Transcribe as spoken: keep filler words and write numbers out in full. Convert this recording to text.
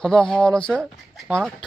Xudo xohlasa, mana.